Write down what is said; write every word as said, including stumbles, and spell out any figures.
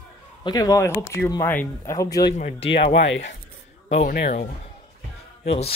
Okay, well, I hope you my I hope you like my D I Y bow and arrow. It was.